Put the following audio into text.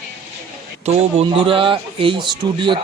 তো বন্ধুরা, এই স্টুডিও।